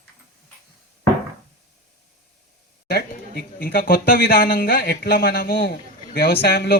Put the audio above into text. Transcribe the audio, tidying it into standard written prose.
That ఇంకా కొత్త విధానంగా ఎట్లా మనము వ్యవసాయంలో.